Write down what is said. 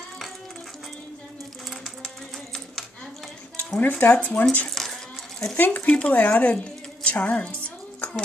I wonder if that's one. I think people added charms. Cool.